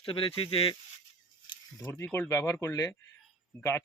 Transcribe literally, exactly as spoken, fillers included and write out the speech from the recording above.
বুঝতে পেরেছি যে ধরতি গোল্ড ব্যবহার করলে গাছ।